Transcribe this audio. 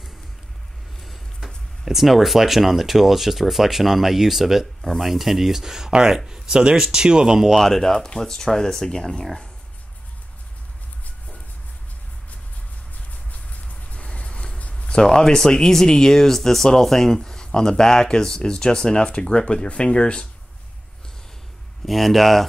It's no reflection on the tool, it's just a reflection on my use of it, or my intended use. All right, so there's two of them wadded up. Let's try this again here. So obviously easy to use. This little thing on the back is just enough to grip with your fingers. And